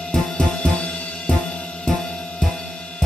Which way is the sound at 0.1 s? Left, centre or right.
Centre.